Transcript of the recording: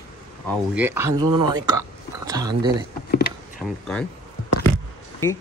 아우, 이게 한 손으로 하니까 잘 안되네. 잠깐.